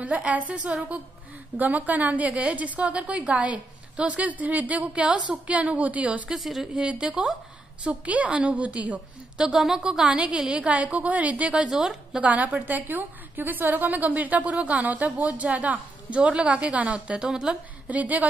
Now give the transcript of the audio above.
मतलब ऐसे स्वरों को गमक का नाम दिया गया है जिसको अगर कोई गाए तो उसके हृदय को क्या हो, सुख की अनुभूति हो, उसके हृदय को सुख की अनुभूति हो। तो गमक को गाने के लिए गायकों को हृदय का जोर लगाना पड़ता है। क्यों? क्योंकि स्वरों को हमें गंभीरता पूर्वक गाना होता है, बहुत ज्यादा जोर लगा के गाना होता है, तो मतलब हृदय का।